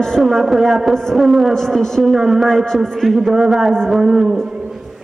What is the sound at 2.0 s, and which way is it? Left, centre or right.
Speech, centre.